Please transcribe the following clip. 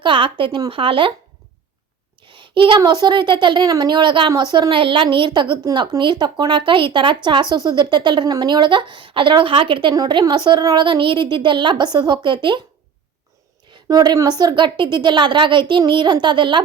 ಆಗ್ತೈತಿ ನಿಮ್ಮ ಹಾಲು. ಈಗ ಮೊಸರು ಇರ್ತೈತಲ್ರಿ ನಮ್ಮ ಮನೆಯೊಳಗೆ, ಆ ಮೊಸರನ್ನ ಎಲ್ಲ ನೀರು ತೆಗೆದು ನೀರು ತಕ್ಕೊಳಕ ಈ ಥರ ಚಹಾ ಸೋಸೋದು ಇರ್ತೈತಲ್ರಿ ನಮ್ಮ ಮನೆಯೊಳಗೆ, ಅದ್ರೊಳಗೆ ಹಾಕಿರ್ತೇನೆ ನೋಡ್ರಿ. ಮೊಸರಿನೊಳಗೆ ನೀರು ಇದ್ದಿದ್ದೆಲ್ಲ ಬಸದು ಹೋಗ್ತೈತಿ ನೋಡ್ರಿ. ಮೊಸರು ಗಟ್ಟಿ ಇದ್ದಿದ್ದೆಲ್ಲ ಅದ್ರಾಗ ಐತಿ, ನೀರು ಅಂತ ಅದೆಲ್ಲ.